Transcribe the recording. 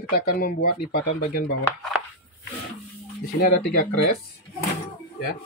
Kita akan membuat lipatan bagian bawah. Di sini ada 3 kres ya.